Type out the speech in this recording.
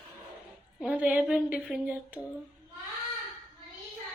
మరి రేపేం టిఫిన్ చేస్తావు?